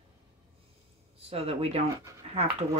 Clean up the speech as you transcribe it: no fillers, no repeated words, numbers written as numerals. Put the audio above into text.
so that we don't have to worry.